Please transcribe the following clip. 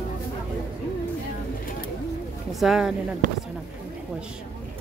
غزالين البنات هنا بحال الحوايج.